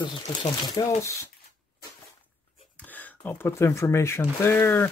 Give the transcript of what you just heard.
This is for something else. I'll put the information there.